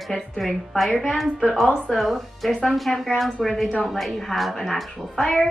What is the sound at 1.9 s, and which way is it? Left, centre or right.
Speech, centre.